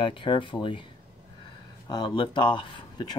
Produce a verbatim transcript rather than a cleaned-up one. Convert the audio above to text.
Carefully uh, lift off the